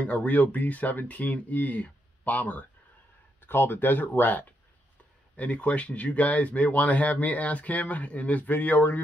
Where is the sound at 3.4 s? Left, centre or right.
Left.